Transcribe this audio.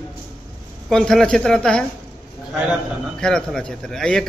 कौन थाना क्षेत्र आता है? खैरा थाना। खैरा थाना क्षेत्र। ये।